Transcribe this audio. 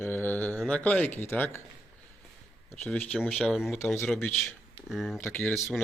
Naklejki, tak? Oczywiście musiałem mu tam zrobić taki rysunek.